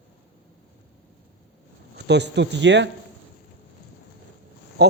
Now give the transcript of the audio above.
Хтось тут є?